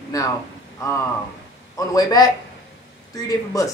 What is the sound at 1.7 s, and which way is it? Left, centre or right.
A woman's voice, centre.